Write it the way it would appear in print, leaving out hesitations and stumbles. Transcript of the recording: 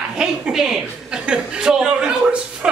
I hate them. Yo, that was